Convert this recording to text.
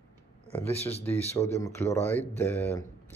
This is the sodium chloride.